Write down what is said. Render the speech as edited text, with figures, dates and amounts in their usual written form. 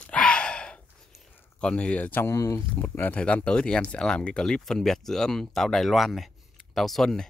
Còn thì trong một thời gian tới thì em sẽ làm cái clip phân biệt giữa táo Đài Loan này, táo xuân này.